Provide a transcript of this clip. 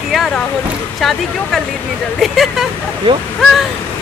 किया राहुल, शादी क्यों कर ली इतनी जल्दी? क्यों?